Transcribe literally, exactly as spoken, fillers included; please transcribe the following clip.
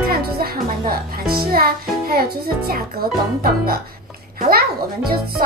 看就是他们的款式啊，还有就是价格等等的。好啦，我们就。